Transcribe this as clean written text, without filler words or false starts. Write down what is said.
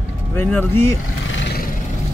Venerdì.